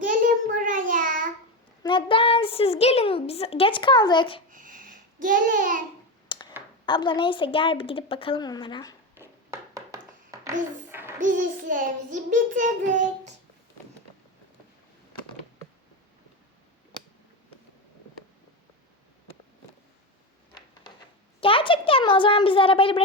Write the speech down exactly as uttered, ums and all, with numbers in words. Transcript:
Gelin buraya. Neden? Siz gelin. Biz geç kaldık. Gelin. Abla neyse gel bir gidip bakalım onlara. Biz, biz işlerimizi bitirdik. Gerçekten mi? O zaman biz arabayla bırak.